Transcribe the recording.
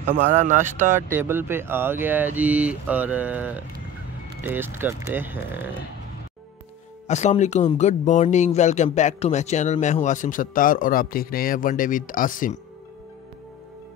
हमारा नाश्ता टेबल पे आ गया है जी और टेस्ट करते हैं। अस्सलाम वालेकुम, good morning, welcome back to my channel। मैं हूं आसिम सत्तार और आप देख रहे हैं one day with Asim.